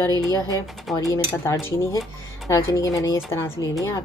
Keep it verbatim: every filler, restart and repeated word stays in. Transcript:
ले लिया है और ये मेरे पास दालचीनी है, दालचीनी के मैंने ये इस तरह से ले लिया है। आप।